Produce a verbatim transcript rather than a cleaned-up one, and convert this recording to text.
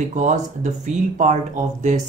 Because the field part of this